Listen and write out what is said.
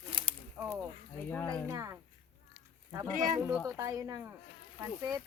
Oh, may gulay na. Tapos magluluto tayo ng pansit.